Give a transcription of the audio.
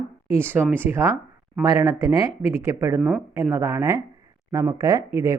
ഈശോ മിശിഹ മരണത്തിന് വിധിക്കപ്പെടുന്നു എന്നതാണ്. നമുക്ക് ഇതേ.